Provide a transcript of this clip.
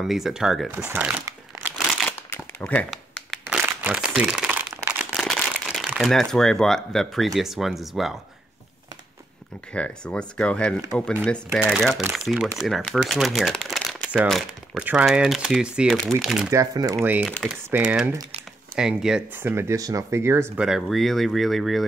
These at Target this time. Okay, let's see. And that's where I bought the previous ones as well. Okay, so let's go ahead and open this bag up and see what's in our first one here. So we're trying to see if we can definitely expand and get some additional figures, but I really, really, really,